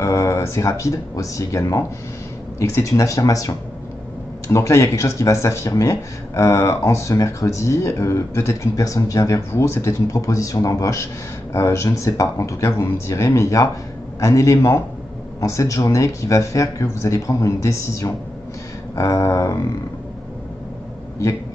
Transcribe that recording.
C'est rapide aussi également, et que c'est une affirmation. Donc là, il y a quelque chose qui va s'affirmer en ce mercredi. Peut-être qu'une personne vient vers vous, c'est peut-être une proposition d'embauche, je ne sais pas. En tout cas, vous me direz, mais il y a un élément en cette journée qui va faire que vous allez prendre une décision. Il y a